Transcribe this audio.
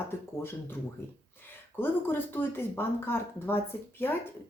Кожен другий. Коли ви користуєтесь BahnCard 25,